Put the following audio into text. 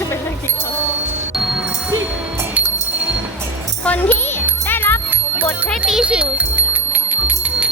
คนที่ได้รับบทให้ตีชิง